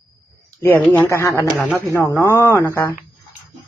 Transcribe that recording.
เลี้ยงอิหยังก็ฮักอันนั้นล่ะเนาะพี่น้องเนาะนะคะ